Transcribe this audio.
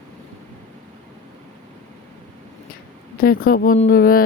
দেখো বন্ধুরা,